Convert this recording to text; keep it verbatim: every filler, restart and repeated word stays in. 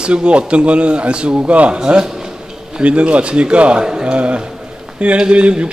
쓰고 어떤 거는 안 쓰고가 어? 좀 있는 것 같으니까 어, 얘네들이 지금.